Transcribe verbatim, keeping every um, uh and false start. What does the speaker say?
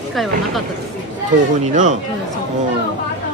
機会はなかったですね。豆腐にな。そうです。うん。